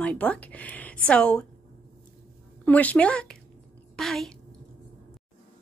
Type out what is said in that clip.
My book. So, wish me luck. Bye.